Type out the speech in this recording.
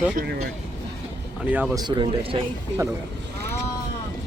आणि या वस्तू रेंटरच्या. हॅलो.